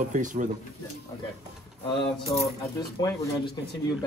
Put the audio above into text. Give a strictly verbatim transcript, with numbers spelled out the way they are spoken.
Pace rhythm. Okay. Uh, so at this point, we're gonna just continue.